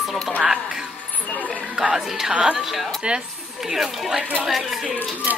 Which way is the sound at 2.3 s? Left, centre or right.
Right.